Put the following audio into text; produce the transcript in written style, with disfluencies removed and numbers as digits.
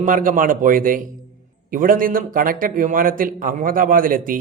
മാർഗമാണ് പോയത്. ഇവിടെ നിന്നും കണക്റ്റഡ് വിമാനത്തിൽ അഹമ്മദാബാദിലെത്തി.